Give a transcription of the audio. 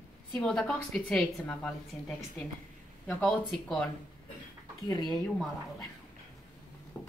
Sivulta 27 valitsin tekstin, jonka otsikko on Kirje Jumalalle.